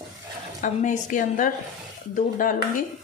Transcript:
अब मैं इसके अंदर दूध डालूंगी।